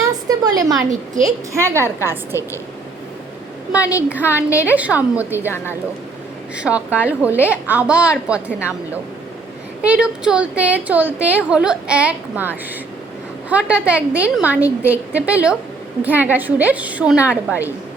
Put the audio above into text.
আসতে বলে মানিককে ঘ্যাগার কাছ থেকে। মানিক ঘাড় নেড়ে সম্মতি জানালো। সকাল হলে আবার পথে নামলো। এরূপ চলতে চলতে হলো এক মাস। হঠাৎ একদিন মানিক দেখতে পেল ঘ্যাগাসুরের সোনার বাড়ি।